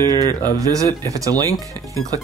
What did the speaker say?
Either visit if it's a link, you can click